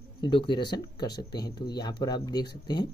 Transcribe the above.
Decoration कर सकते हैं। तो यहाँ पर आप देख सकते हैं।